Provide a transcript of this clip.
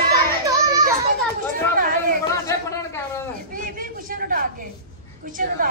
भी कुशन उठा के, कुशन उठा।